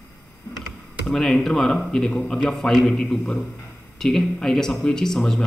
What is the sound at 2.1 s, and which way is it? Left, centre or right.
Speech, centre.